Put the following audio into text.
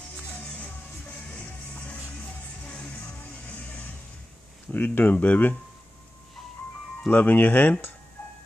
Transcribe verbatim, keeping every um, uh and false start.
What are you doing, baby? Loving your hand?